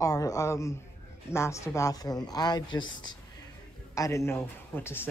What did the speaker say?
Our master bathroom. I didn't know what to say.